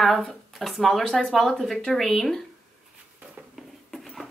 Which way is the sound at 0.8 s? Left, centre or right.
Centre.